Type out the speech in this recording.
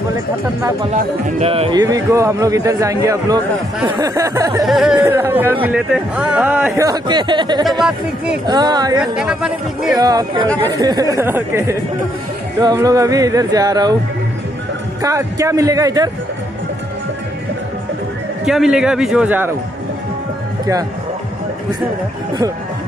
बोले खतरनाक वाला। And here we go, हम लोग इधर जाएंगे। आप लोग कल मिले थे। ओके। Picnic. Okay okay. तो हम लोग अभी इधर जा रहा हूँ। क्या मिलेगा इधर? क्या मिलेगा अभी जो जा रहा हूँ? क्या?